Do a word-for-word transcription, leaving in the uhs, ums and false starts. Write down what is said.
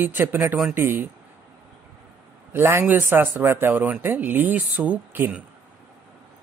చెప్పినటువంటి లాంగ్వేజ్ శాస్త్రవేత్త ఎవరు అంటే లీ సూ కిన్.